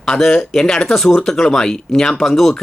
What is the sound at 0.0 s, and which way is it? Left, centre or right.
Speech, centre.